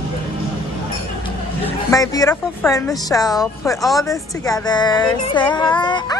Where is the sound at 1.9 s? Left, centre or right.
Centre.